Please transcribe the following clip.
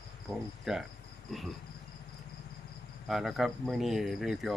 ผมจะ นะครับมื้อนี้เลขที่อ